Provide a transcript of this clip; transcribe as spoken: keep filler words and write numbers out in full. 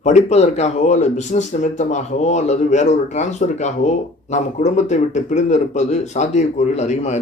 படிப்பதற்காகவோ அல்லது பிஸ்னஸ் நிமித்தமாகவோ அல்லது வேறொரு டிரான்ஸ்ஃபருக்காகவோ நாம் குடும்பத்தை விட்டு பிரிந்திருப்பது சாத்தியக்கூறுகள் அதிகமாக.